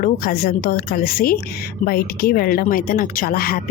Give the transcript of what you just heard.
కజిన్తో కలిసి బయటికి వెళ్ళడం అయితే నాకు చాలా హ్యాపీ.